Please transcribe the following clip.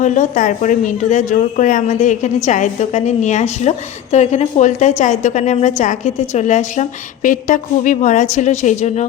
হলো। তারপরে মিন্টুদা জোর করে আমাদের এখানে চায়ের দোকানে নিয়ে আসলো। তো এখানে ফলতায় চায়ের দোকানে আমরা চা খেতে চলে আসলাম। পেটটা খুবই ভরা ছিল, সেই জন্য।